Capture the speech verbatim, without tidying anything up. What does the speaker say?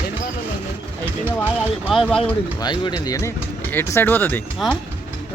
వాయి వాయి వాయి కూడింది. కానీ ఎటు సైడ్ పోతుంది? ఆ?